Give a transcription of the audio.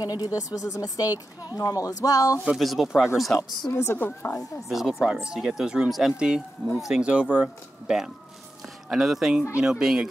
Going to do this was a mistake. Normal as well. But visible progress helps. Visible progress. Visible progress. You get those rooms empty, move things over, bam. Another thing, being a